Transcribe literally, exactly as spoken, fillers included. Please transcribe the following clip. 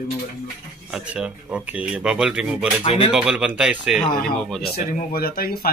Remover हम लोग का। अच्छा ओके, ये बबल रिमूवर है, जो भी बबल बनता है इससे हाँ, हाँ, इससे रिमूव हो जाता है। रिमूव हो जाता है ये।